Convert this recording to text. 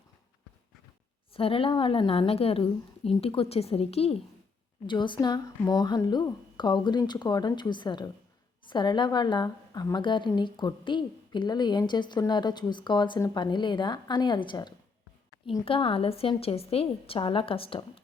సరళ వాళ్ళ నాన్నగారు ఇంటికొచ్చేసరికి జ్యోత్స్న, మోహన్లు కౌగిలించుకోవడం చూశారు. సరళ వాళ్ళ అమ్మగారిని కొట్టి పిల్లలు ఏం చేస్తున్నారో చూసుకోవాల్సిన పని లేదా అని అరిచారు. ఇంకా ఆలస్యం చేస్తే చాలా కష్టం.